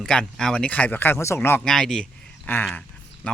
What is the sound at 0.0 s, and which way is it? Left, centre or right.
Speech, centre.